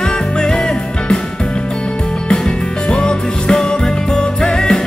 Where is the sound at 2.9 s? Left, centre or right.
Left.